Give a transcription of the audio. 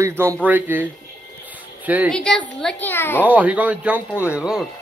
Please don't break it. Shake. He's just looking at it. No, he's going to jump on it. Look.